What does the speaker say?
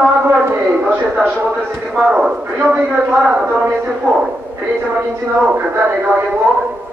Новогодний, малышей старшего возраста пород. Прием выигрывает Лоран, на втором месте Фок, третьем Аргентина Рокко, далее Галаген Лок.